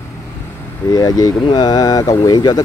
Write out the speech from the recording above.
Thì dì cũng cầu nguyện cho tất.